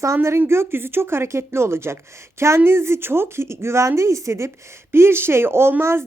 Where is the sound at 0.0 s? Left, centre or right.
Right.